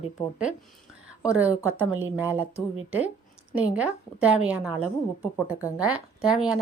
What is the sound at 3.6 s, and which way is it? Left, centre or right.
A woman's voice, centre.